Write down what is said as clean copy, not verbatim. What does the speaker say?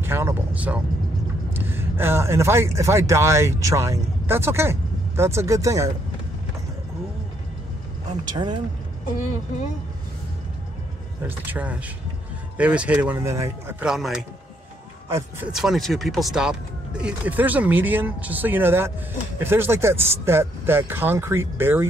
Accountable. So, and if I die trying, that's okay. That's a good thing. I'm turning. Mm-hmm. There's the trash. They always hate it when, and then I put on my, it's funny too, people stop. If there's a median, just so you know that, if there's like that concrete barrier.